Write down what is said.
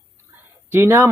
Cina.